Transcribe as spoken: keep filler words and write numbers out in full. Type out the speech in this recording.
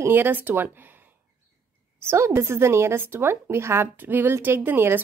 Nearest one. So this is the nearest one. We have to, we will take the nearest.